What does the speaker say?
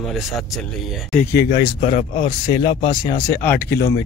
हमारे साथ चल रही है। देखिए गाइस बर्फ, और सेला पास यहाँ से 8 किलोमीटर।